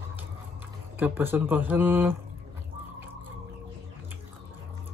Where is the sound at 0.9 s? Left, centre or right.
Centre.